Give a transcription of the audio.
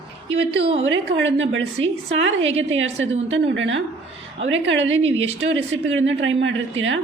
ಇವತ್ತು ಅವರೆಕಾಳನ್ನು ಬಳಸಿ ಸಾರು ಹೇಗೆ ತಯಾರಿಸೋದು ಅಂತ ನೋಡೋಣ. ಅವರೆಕಾಳಲ್ಲಿ ನೀವು ಎಷ್ಟೋ ರೆಸಿಪಿಗಳನ್ನು ಟ್ರೈ ಮಾಡಿರ್ತೀರ.